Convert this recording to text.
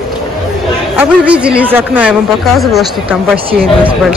А вы видели из окна, я вам показывала, что там бассейн есть большой.